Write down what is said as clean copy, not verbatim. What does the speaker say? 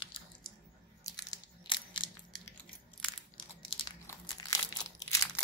(no speech)